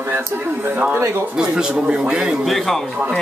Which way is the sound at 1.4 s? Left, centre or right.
Centre.